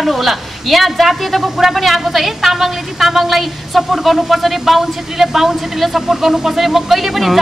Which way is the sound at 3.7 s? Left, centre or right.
Centre.